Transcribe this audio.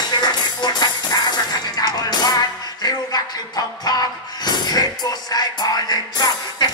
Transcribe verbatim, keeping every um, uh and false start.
Head bust like ball and drop.